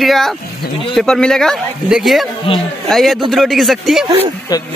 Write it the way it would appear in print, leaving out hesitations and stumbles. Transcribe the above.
का पेपर मिलेगा। देखिए ये दूध रोटी की शक्ति।